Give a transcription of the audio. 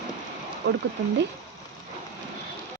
ఉడుకుతుంది.